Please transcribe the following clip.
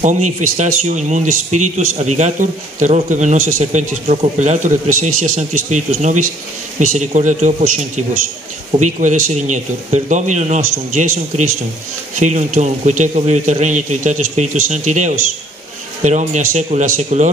Omni infestatio immundi spiritus abigatur, terrorque venenosae serpentis procul pellatur, et praesentia Sancti Spiritus nobis misericordia tua poscentibus ubique adesse dignetur. Per Dominum nostrum Iesum Christum, Filium tuum, qui tecum vivit et regnat in unitate Spiritus Sancti Deus, per omnia saecula saeculorum.